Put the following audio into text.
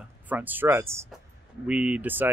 front struts, we decided